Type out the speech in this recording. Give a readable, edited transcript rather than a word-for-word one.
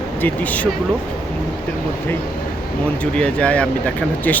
যে দৃশ্যগুলো মুহূর্তের মধ্যেই মন জুড়িয়ে যায়, আমি দেখানোর চেষ্টা।